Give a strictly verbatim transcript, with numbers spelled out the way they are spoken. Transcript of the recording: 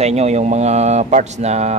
Sa inyo yung mga parts na.